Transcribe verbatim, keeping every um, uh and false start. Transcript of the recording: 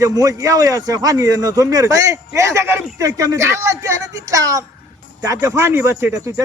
যে মই ইয়া হয়ে আছে, পানি জমে রয়েছে। ভাই, এই জায়গার ভিতরে কেমনে দিবি? কাল লাগতে এনে দিতাম। যার যে পানি বাচ্ছে এটা তুই।